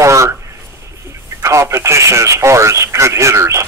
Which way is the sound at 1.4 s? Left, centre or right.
Right.